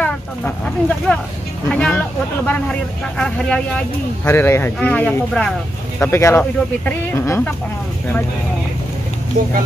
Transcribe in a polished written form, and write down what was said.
Tapi enggak juga. Hanya waktu Lebaran hari raya haji. Hari raya haji. Ah, yang obral. Tapi kalau Idul Fitri tetap maju.